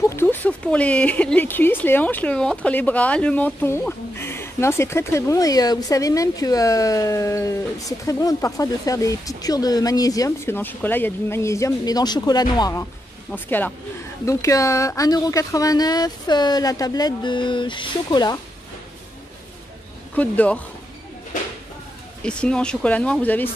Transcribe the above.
Pour tout, sauf pour les cuisses, les hanches, le ventre, les bras, le menton. Non, c'est très très bon et vous savez même que c'est très bon parfois de faire des petites cures de magnésium, parce que dans le chocolat il y a du magnésium, mais dans le chocolat noir, hein, dans ce cas-là. Donc 1,89 € la tablette de chocolat Côte d'Or. Et sinon en chocolat noir, vous avez